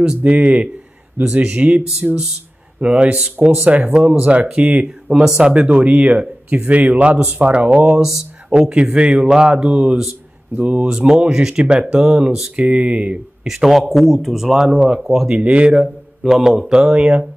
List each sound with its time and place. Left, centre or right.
0.0 s speech: centre
1.4 s speech: right
10.5 s speech: right
10.9 s speech: centre
13.5 s speech: centre; by 15.9 s right
16.2 s speech: centre